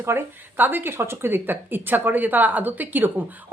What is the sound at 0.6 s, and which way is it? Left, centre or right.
Speech, right.